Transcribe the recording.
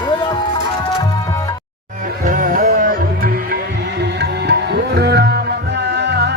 Guru Ramdas.